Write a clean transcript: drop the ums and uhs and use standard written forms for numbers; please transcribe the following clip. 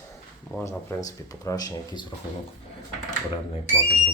Можна, в принципі, покращення якийсь рахунок орендної плати зробити.